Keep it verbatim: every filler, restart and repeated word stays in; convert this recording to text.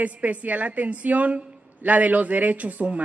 Especial atención la de los derechos humanos.